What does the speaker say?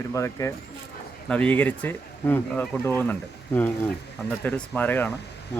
വരുമ്പോൾ അതൊക്കെ നവീകരിച്ച് കൊണ്ടുപോകുന്നുണ്ട്. അന്നത്തെ ഒരു സ്മാരകമാണ്.